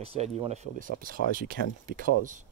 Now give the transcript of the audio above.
I said, you want to fill this up as high as you can because